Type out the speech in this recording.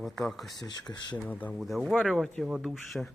Отак осечка, ще треба буде уварювати його дужче.